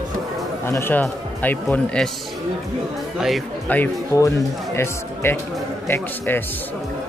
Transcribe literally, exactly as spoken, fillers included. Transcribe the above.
Ano siya? iPhone S. I iPhone S X S.